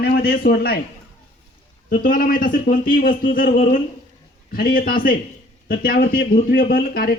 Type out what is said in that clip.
पाण्यामध्ये सोडलाय, तर तुम्हाला माहित असेल, कोणतीही वस्तू जर वरून खाली येत असेल तर त्यावरती एक गुरुत्वीय बल कार्य.